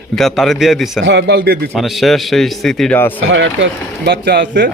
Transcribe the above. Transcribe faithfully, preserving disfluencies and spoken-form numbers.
তারে দিয়ে দিছেন? হ্যাঁ, মাল দিয়ে দিচ্ছি। মানে শেষ সেই স্মৃতিটা আছে। হ্যাঁ, একটা বাচ্চা আছে।